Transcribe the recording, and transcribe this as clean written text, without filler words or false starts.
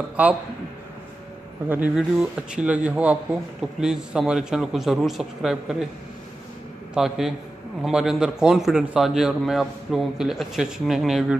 अगर ये वीडियो अच्छी लगी हो आपको तो प्लीज़ हमारे चैनल को ज़रूर सब्सक्राइब करें ताकि हमारे अंदर कॉन्फिडेंस आ जाए और मैं आप लोगों के लिए अच्छे अच्छे नए नए वीडियो।